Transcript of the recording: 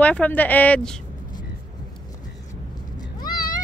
Away from the edge.